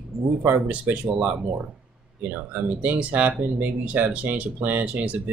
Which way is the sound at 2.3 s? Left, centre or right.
Right.